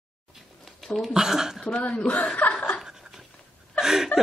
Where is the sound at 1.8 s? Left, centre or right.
Left.